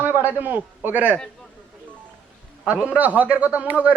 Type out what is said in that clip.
আমি পাঠাই দেবো ওকে রে। আর তোমরা হকের কথা মনে করে।